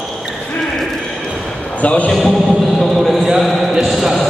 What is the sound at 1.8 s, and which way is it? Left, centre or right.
Speech, left.